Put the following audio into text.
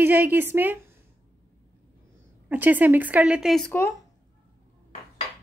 जाएगी इसमें। अच्छे से मिक्स कर लेते हैं इसको।